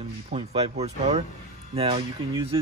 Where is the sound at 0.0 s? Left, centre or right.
Centre.